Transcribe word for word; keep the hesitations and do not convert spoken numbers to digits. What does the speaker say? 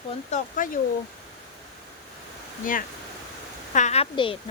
ฝนตกก็อยู่ เนี่ย พาอัปเดต